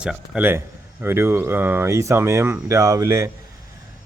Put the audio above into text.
അല്ലേ? ഈ സമയം രാവിലെ.